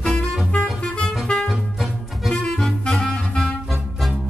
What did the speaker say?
(no speech)